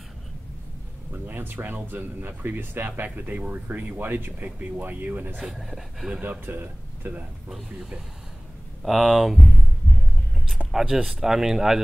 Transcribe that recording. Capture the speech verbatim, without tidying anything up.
When Lance Reynolds and, and that previous staff back in the day were recruiting you, why did you pick B Y U, and has it lived up to, to that for, for your pick? Um, I just, I mean, I